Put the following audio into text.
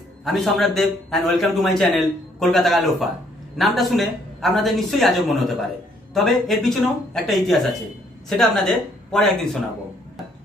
আমি Samrat Deb and welcome to my channel Kolkata Ka Loafer. নামটা শুনে আপনাদের নিশ্চয়ই আজব মনে হতে পারে, তবে এর পিছনেও একটা ইতিহাস আছে, সেটা আপনাদের পরে একদিন শোনাবো।